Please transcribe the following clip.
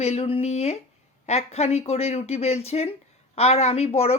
Balloon নিয়ে একখানি করে রুটি বেলছেন, আর আমি বড়।